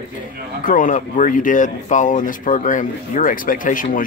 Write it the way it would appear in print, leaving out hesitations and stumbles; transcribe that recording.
Growing up where you did, following this program, your expectation was